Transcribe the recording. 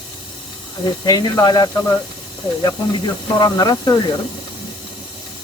Hani peynirle alakalı yapım videosu soranlara söylüyorum.